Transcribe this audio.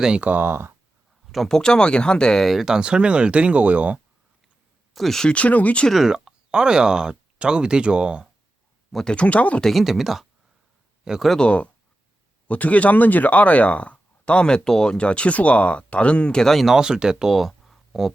되니까 좀 복잡하긴 한데 일단 설명을 드린 거고요. 그 실치는 위치를 알아야 작업이 되죠. 뭐 대충 잡아도 되긴 됩니다. 예, 그래도 어떻게 잡는지를 알아야 다음에 또 이제 치수가 다른 계단이 나왔을 때 또.